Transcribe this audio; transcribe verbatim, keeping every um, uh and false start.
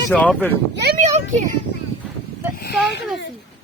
Aferin. Yemiyorum ki. Ben sağlıklı besin.